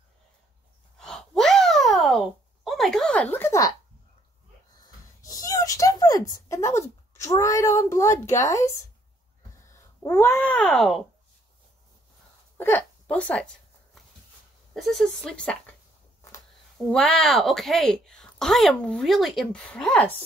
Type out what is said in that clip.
Wow! Oh my God, look at that. Huge difference. And that was dried on blood, guys. Wow. Look at both sides. This is his sleep sack. Wow, okay. I am really impressed.